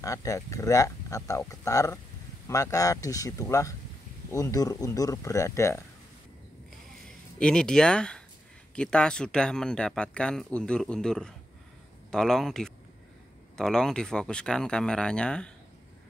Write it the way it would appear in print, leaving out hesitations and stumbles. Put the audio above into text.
Ada gerak atau getar, maka disitulah undur-undur berada. Ini dia, kita sudah mendapatkan undur-undur. Tolong difokuskan kameranya.